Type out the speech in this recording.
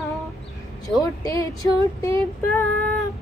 छोटे छोटे बाप।